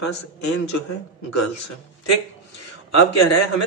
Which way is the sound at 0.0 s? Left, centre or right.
Left.